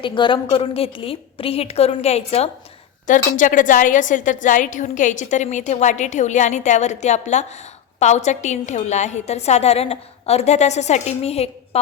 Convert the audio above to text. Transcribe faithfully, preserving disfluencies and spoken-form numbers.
गरम करून घेतली, प्रीहीट करून घ्यायचं. तर तुमच्याकडे जाळी असेल तर जाळी ठेवून घ्यायची. तर मी इथे वाटी ठेवली आणि त्यावरती आपला पावचा टीन ठेवला आहे. तर साधारण अर्ध्या तासासाठी मी हे पाव.